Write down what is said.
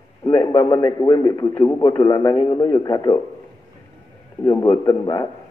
Nek umpamane kowe mbek bojomu padha lanange ngono ya gathuk. Ya mboten, Pak.